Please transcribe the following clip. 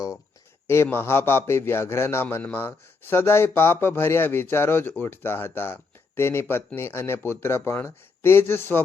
એ મહાપાપી વ્યાઘ્રના મનમાં સદાય પાપ ભર્યા વિચારો જ ઉઠતા હતા. તેની પત્ની અને પુત્ર પણ તે જ.